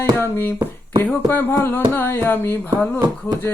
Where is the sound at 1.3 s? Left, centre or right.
Left.